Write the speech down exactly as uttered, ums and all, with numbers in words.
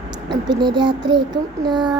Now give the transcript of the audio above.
പിന്നെ രാത്രിയേക്കും.